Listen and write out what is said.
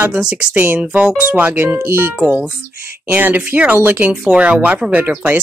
2016 Volkswagen eGolf. And if you are looking for a wiper blade replacement,